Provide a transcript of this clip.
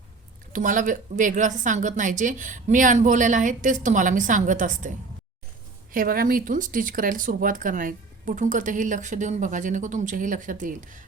तुम्हाला वेगळं असं सांगत नाही, जे मी अनुभवलेलं आहे तेच तुम्हाला मी सांगत असते. हे बघा, मी इथून स्टिच करायला सुरुवात करणार आहे. कुठून करते हे लक्ष देऊन बघा, जेणेकरून तुमच्याही लक्षात येईल.